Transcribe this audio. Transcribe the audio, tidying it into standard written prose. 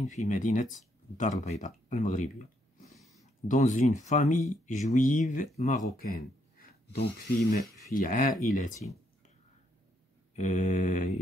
في مدينة الدار البيضاء المغربية. Dans une famille juive marocaine. Donc في عائلة.